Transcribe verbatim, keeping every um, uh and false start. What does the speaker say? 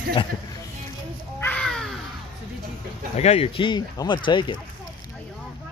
And it was all cleaned out. So did you think? I got your key. I'm gonna take it.